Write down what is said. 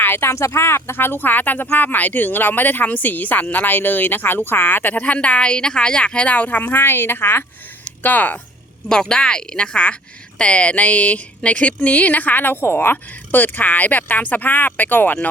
ายตามสภาพนะคะ ลูกค้าตามสภาพหมายถึงเราไม่ได้ทำสีสันอะไรเลยนะคะ ลูกค้าแต่ถ้าท่านใดนะคะ อยากให้เราทำให้นะคะ ก็บอกได้นะคะ แต่ในคลิปนี้นะคะ เราขอเปิดขายแบบตามสภาพไปก่อนเนาะ